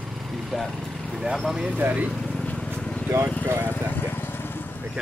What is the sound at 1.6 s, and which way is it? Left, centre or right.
Speech, right.